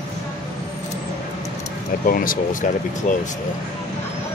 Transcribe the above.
That bonus hole's got to be close, though.